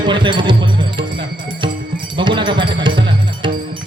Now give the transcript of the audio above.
पडतंय बघू पत्र. चला. बघू नका पाठीमागे, चला.